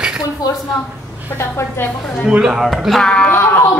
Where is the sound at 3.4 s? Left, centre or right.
Left.